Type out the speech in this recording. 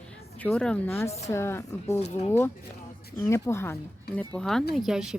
Вчора в нас було непогано. Непогано. Я ще